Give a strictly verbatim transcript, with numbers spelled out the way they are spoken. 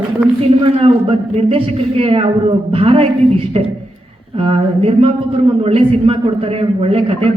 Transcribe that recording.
ಒಂದು ಸಿನಿಮಾನ ಒಬ್ಬ ನಿರ್ದೇಶಕರಿಗೆ ಅವರು ಭಾರ ಇದ್ದಿದ್ದು ಇಷ್ಟೇ. ಆ, ನಿರ್ಮಾಪಕರು ಒಂದು ಒಳ್ಳೆ ಸಿನಿಮಾ ಕೊಡ್ತಾರೆ, ಒಂದು ಒಳ್ಳೆ ಕತೆ.